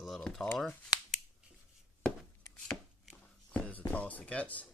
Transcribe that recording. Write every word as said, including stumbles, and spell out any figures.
A little taller. This is the tallest it gets.